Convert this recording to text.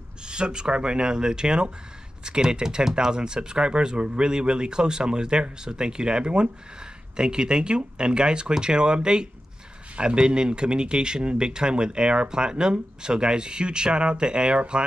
Subscribe right now to the channel. Let's get it to 10,000 subscribers. We're really, really close, almost there. So thank you to everyone. Thank you, thank you. And guys, quick channel update. I've been in communication big time with AR Platinum. So guys, huge shout out to AR Platinum.